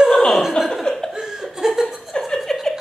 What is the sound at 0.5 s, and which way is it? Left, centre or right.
Laughter, centre.